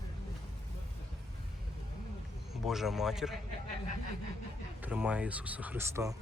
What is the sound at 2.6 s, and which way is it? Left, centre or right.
Speech, centre.